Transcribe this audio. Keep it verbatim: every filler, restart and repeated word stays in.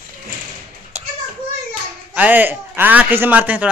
आए आ कैसे मारते हैं थोड़ा।